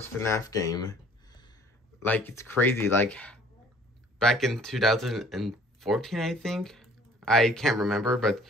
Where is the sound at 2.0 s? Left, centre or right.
Centre.